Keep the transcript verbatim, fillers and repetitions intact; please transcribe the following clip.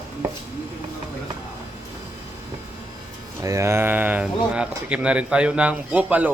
Ayan. Nakakatikim na rin tayo ng buffalo.